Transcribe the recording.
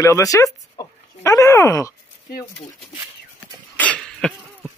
L'heure de la sieste? Alors?